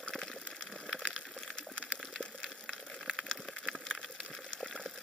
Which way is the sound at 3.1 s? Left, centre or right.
Centre.